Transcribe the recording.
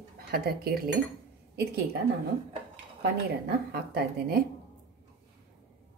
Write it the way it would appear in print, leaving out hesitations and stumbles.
ಹದಕ್ಕಿರಲಿ. ಇದಕ್ಕೀಗ ನಾನು ಪನ್ನೀರನ್ನು ಹಾಕ್ತಾಯಿದ್ದೇನೆ.